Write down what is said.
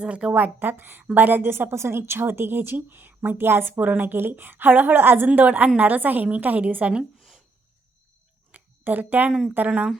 वाटतात. बऱ्याच दिवसापासून इच्छा होती घ्यायची, मग ती आज पूर्ण केली. हळूहळू अजून दोन आणणारच आहे मी काही दिवसांनी. तर त्यानंतर ना.